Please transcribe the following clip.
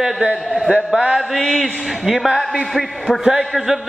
That by these ye might be partakers of